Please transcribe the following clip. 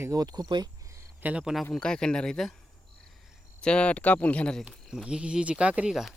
हे गवत खूप आहे, ह्याला पण आपण काय करणार आहे, तर चट कापून घेणार आहेत. मग ही जी काकरी का.